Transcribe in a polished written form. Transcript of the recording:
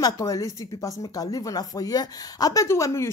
My correlistic people, make I leave una for here. Abeg do well make you.